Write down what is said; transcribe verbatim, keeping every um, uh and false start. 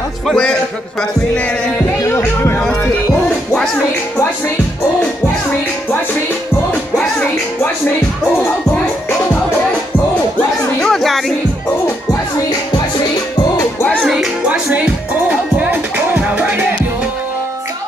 Whip, watch me, nanny. Ooh, watch me, watch me, ooh, watch me, watch me, ooh, watch me, watch me, ooh, ooh, ooh, ooh, ooh, watch me, Do it, Johnny. Ooh, watch me, watch me, ooh, watch me, watch me, ooh, ooh, ooh. Now I need you.